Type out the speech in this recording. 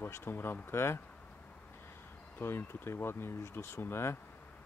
Tą ramkę. To im tutaj ładnie już dosunę.